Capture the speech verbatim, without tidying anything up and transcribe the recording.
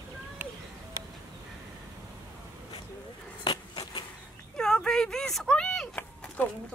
Ja, baby's. Oei. Kom, we moeten.